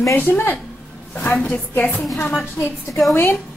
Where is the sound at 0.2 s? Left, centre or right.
Left.